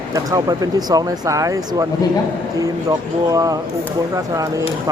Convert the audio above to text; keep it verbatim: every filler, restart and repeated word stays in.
จะเข้าไปเป็นที่ สอง ในสายส่วน ทีมดอกบัวอุบลราชธานี